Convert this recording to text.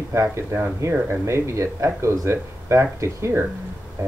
Packet down here, and maybe it echoes it back to here.